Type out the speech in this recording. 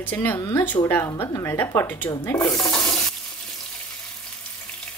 വെളിച്ചെണ്ണ ഒന്ന് ചൂടാകുമ്പോൾ നമ്മളുടെ പൊട്ടറ്റോ ഒന്ന് ഇട്ട് കൊടുക്കും.